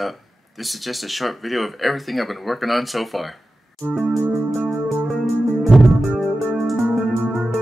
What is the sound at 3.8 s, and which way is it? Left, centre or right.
Music, centre.